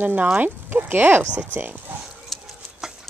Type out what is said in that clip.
9. Good girl sitting.